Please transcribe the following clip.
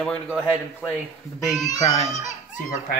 And we're going to go ahead and play the baby crying. See if our cry.